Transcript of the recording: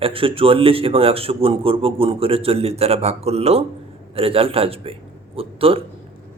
144 এবং 100 গুণ করব, গুণ করে 40 দ্বারা ভাগ করলেও রেজাল্ট আসবে। উত্তর।